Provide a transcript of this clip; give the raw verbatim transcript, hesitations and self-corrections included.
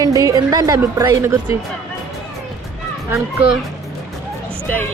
ഉണ്ട്. എന്താ എന്റെ അഭിപ്രായം ഇതിനെ കുറിച്ച്? അനക്കോ? സ്റ്റൈൽ.